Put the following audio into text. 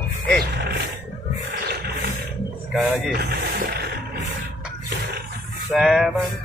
8. Sekali lagi. 7.